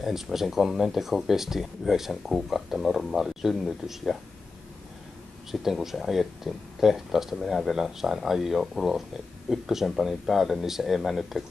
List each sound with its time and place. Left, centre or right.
0.0 s speech: centre
5.5 s speech: centre
7.3 s speech: centre
7.7 s speech: centre